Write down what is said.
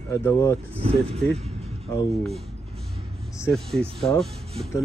أدوات ال safety أو safety staff. بتقول.